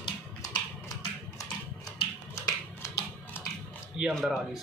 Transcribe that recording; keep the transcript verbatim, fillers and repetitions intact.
ये अंदर आ गई।